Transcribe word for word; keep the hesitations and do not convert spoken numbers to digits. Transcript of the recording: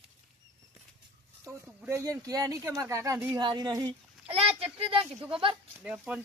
તો તું બુડે કે નહીં કે મારા કાકા રી હારી નહીં. એટલે આ ચટણી દાન કીધું ખબર? એટલે પણ.